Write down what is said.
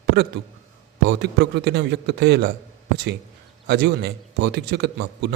પરંતુ ભૌતિક પ્રકૃતિને વ્યક્ત થયેલા પછી આ જીવોને ભૌતિક જગતમાં પુનઃ.